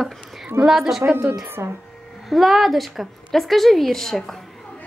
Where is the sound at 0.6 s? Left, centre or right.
Right.